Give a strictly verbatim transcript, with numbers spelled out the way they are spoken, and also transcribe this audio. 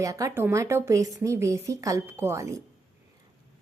Tomato పేస్ట్ని వేసి కలుపుకోవాలి.